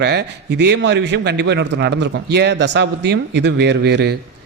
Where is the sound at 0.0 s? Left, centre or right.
Right.